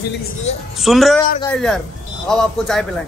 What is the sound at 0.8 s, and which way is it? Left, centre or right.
A man's voice, centre.